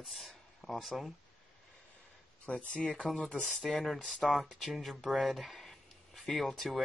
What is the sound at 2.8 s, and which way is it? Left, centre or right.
Speech, centre.